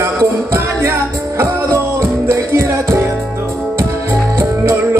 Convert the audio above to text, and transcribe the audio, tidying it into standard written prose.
Acompaña a donde quiera que ando. No.